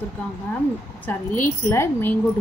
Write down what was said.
கொடுத்துருக்காங்க. Sorry, லீஃபில் mango.